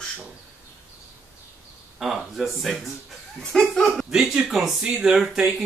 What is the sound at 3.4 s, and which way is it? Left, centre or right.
Speech, centre.